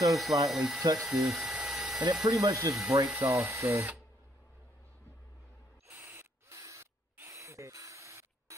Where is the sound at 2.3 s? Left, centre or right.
Right.